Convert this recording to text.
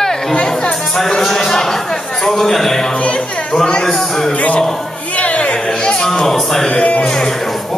再録しました。その時はね、ドラムレスの、3のスタイルで録音しましたけど、今